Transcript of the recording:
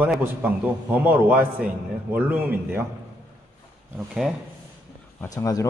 이번에 보실 방도 범어 로하우스에 있는 원룸인데요. 이렇게 마찬가지로.